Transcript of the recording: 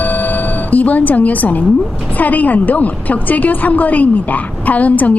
이번 정류소는 사리현동 벽제교 삼거리입니다. 다음 정류.